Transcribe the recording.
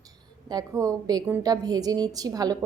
দেখো বেগুনটা ভেজে নিচ্ছি ভালো করে।